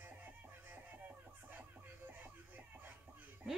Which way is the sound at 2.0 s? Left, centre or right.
Right.